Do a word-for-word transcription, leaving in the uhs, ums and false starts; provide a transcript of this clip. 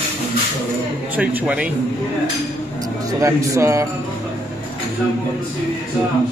two twenty. So that's uh,